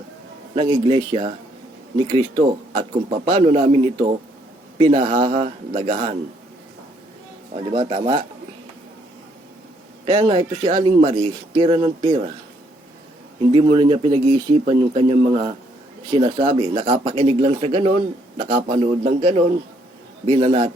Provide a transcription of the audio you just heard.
Ng Iglesia ni Cristo at kung paano namin ito pinahahalagahan. O, di ba? Tama? Kaya nga ito si Aling Marie, tira ng tira. Hindi mo na niya pinag-iisipan yung kanyang mga sinasabi. Nakapakinig lang sa ganon, nakapanood ng ganon, binanata.